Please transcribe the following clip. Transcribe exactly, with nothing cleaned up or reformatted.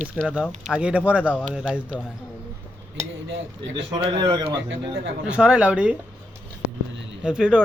Piece করে দাও আগে, এটা পরে দাও, আগে রাইস দাও। হ্যাঁ। এটা সরাইলে এবার মাছ। সরাই লাউডি প্লেট।